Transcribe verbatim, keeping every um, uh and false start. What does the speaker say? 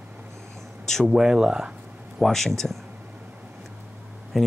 Chewelah, Washington.